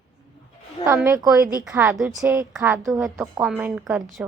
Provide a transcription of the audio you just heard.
તમે કોઈ દી ખાધું છે? ખાધું હોય તો કોમેન્ટ કરજો.